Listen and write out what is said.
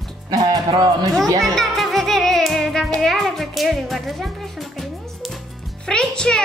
Però noi GBR. Comunque andate a vedere Davide Ale perché io li guardo sempre, sono carinissimi. Frecce.